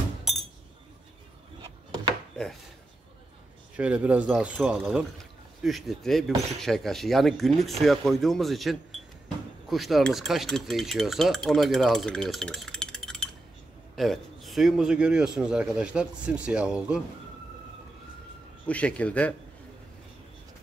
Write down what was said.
Evet. Şöyle biraz daha su alalım. 3 litre 1,5 çay kaşığı. Yani günlük suya koyduğumuz için kuşlarınız kaç litre içiyorsa ona göre hazırlıyorsunuz. Evet. Suyumuzu görüyorsunuz arkadaşlar. Simsiyah oldu. Bu şekilde.